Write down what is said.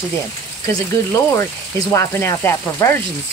To them. Because the good Lord is wiping out that perversion.